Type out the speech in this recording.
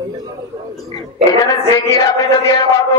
এই জন্য জেকির আপনি যদি ইবাদত।